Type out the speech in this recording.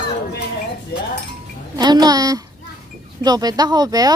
Em nói rồi bé tao bé.